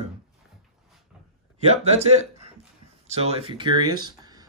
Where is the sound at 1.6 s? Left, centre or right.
Centre.